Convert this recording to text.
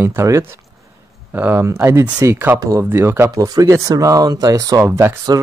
Main target. I did see a couple of frigates around. I saw a Vexor.